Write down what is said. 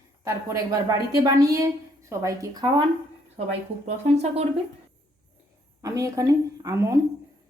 তারপর একবার বাড়িতে বানিয়ে সবাইকে খাওয়ান, সবাই খুব প্রশংসা করবে। আমি এখানে আমন্ড।